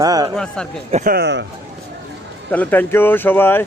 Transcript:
হ্যাঁ। স্যারকে। তাহলে thank you সবাই।